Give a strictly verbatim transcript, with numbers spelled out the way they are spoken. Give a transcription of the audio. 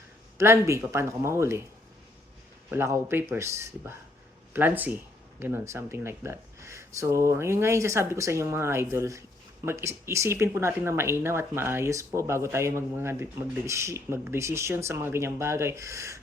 Plan B, paano ko mahuli? Wala akong papers, di ba? Plan C, ganun, something like that. So, yun nga yung sasabi ko sa inyo, mga idol, mag-isipin po natin na mainam at maayos po bago tayo mag mga mag-decision sa mga ganyang bagay.